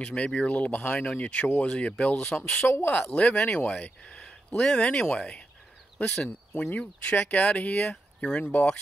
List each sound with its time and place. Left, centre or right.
0.0 s speech: centre
2.7 s speech: left
3.2 s speech: left
6.0 s speech: left
7.2 s speech: left
7.6 s speech: centre
8.4 s speech: left